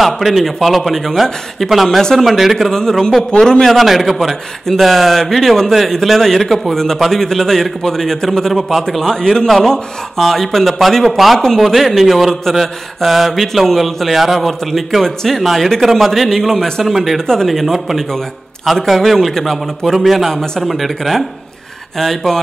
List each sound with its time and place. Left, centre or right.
0.0 s speech: centre
2.7 s a man's voice: centre
3.6 s a man's voice: centre
16.8 s a man's voice: centre
20.1 s a man's voice: centre